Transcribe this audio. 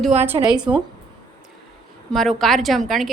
બધું આ છે ને લઈશું મારો કાર જામ, કારણ કે.